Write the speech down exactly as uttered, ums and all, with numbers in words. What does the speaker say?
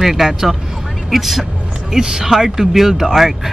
Like that. So, it's it's hard to build the ark.